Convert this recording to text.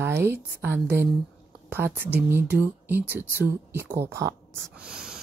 And then part the middle into two equal parts.